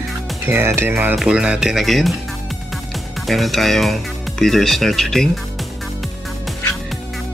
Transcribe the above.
Tingnan natin yung mga pull natin again. Meron tayong Breeder's Nurturing.